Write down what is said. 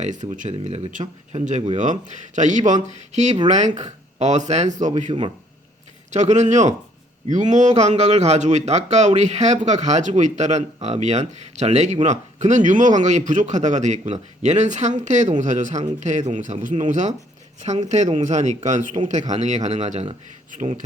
S 붙여야 됩니다. 그쵸? 현재고요. 자, 2번. He blank a sense of humor. 자, 그는요, 유머 감각을 가지고 있다. 아까 우리 have가 가지고 있다란, 아, 미안. 자, lack이구나. 그는 유머 감각이 부족하다가 되겠구나. 얘는 상태 동사죠. 상태 동사. 무슨 동사? 상태 동사니까 수동태 가능해, 가능하잖아. 수동태.